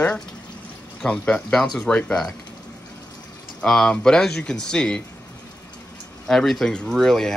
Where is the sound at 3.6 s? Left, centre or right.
Centre.